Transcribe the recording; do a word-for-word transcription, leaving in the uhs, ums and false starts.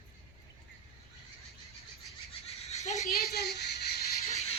चल की ये चल.